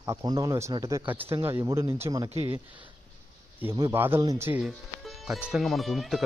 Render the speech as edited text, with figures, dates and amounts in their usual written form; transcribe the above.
ఆ కుండంలో వేసినట్టయితే ఖచ్చితంగా యముడి నుంచి మనకి యమి బాధల నుంచి ఖచ్చితంగా మనకు విముక్తి.